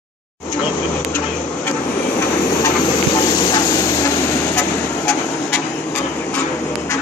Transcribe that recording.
Love to get the